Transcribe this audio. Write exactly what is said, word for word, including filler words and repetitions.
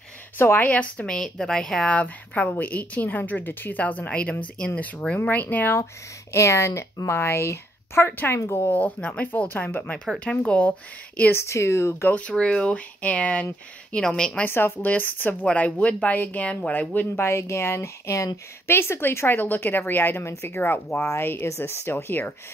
So I estimate that I have probably eighteen hundred to two thousand items in this room right now. And my part-time goal, not my full-time, but my part-time goal is to go through and, you know, make myself lists of what I would buy again, what I wouldn't buy again, and basically try to look at every item and figure out why is this still here.